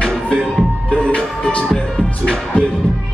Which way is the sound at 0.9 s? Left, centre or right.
Centre.